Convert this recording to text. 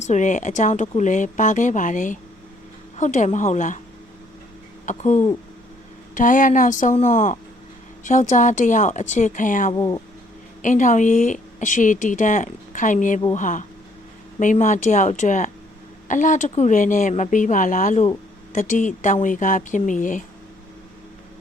ဆိုတဲ့အကြောင်းတစ်ခုလည်းပါခဲ့ပါတယ်။ဟုတ်တယ်မဟုတ်လား။အခုဒိုင်ယာနာဆုံးတော့ယောက်ျားတစ်ယောက်အချစ်ခံရဖို့အိမ်ထောင်ရေးအရှည်တည်တံ့ခိုင်မြဲဖို့ဟာမိန်းမတစ်ယောက်အတွက်အလှတစ်ခုတည်းနဲ့မပြီးပါလားလို့သတိသံဝေဂဖြစ်မိတယ်။